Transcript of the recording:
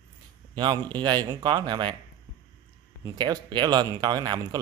Hiểu không? Ở đây cũng có nè bạn. Mình kéo kéo lên mình coi cái nào mình có.